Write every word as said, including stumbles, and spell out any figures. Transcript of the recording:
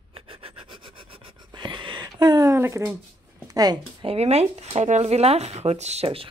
Ah, lekker ding. Hé, ga je weer mee? Ga je er weer laag? Goed, zo.